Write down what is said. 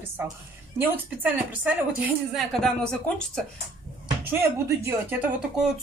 Писал. Мне вот специально прислали, вот я не знаю, когда оно закончится, что я буду делать. Это вот такой вот.